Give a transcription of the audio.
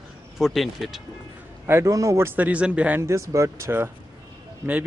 14 feet. I don't know what's the reason behind this, but maybe.